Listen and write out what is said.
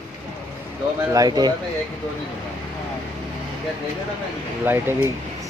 लाइटें भी।